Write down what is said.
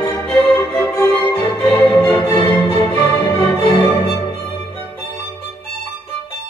(no speech)